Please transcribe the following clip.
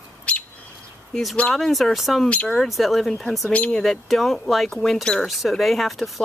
These robins are some birds that live in Pennsylvania that don't like winter, so they have to fly.